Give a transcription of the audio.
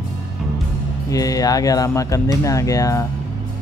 ये आ गया रामा, कंधे में आ गया।